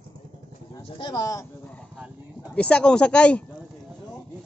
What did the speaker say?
Sakay ba? Isa ko sakay.